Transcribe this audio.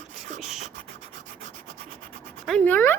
Bitmiş. Ay.